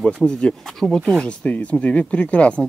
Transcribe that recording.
Смотрите, шуба тоже стоит. Смотрите, прекрасно.